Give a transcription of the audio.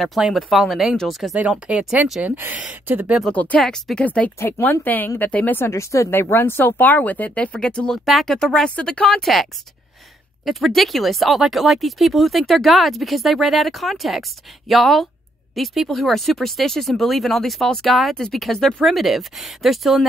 They're playing with fallen angels because they don't pay attention to the biblical text, because they take one thing that they misunderstood and they run so far with it, they forget to look back at the rest of the context. It's ridiculous. All like these people who think they're gods because they read out of context. Y'all, these people who are superstitious and believe in all these false gods is because they're primitive. They're still in